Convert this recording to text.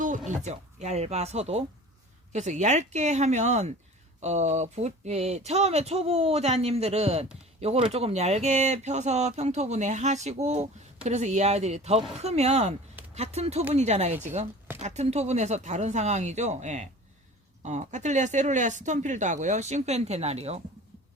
이죠. 얇아서도. 그래서 얇게 하면 처음에 초보자님들은 요거를 조금 얇게 펴서 평토분해 하시고, 그래서 이 아이들이 더 크면 같은 토분이잖아요. 지금 같은 토분에서 다른 상황이죠. 예. 카틀레아 세룰레아 스톤필드 하고요. 싱쿠엔테나리오.